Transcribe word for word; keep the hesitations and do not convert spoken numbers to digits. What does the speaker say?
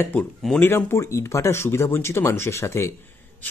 মনিরামপুর ইটভাটার সুবিধাবঞ্চিত মানুষের সাথে।